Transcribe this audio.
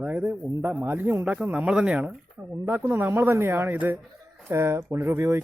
അതായത് മാലിന്യം ഉണ്ടാക്കുന്നത് നമ്മൾ തന്നെയാണ്, ഇത് പുനരുപയോഗിക്കുക.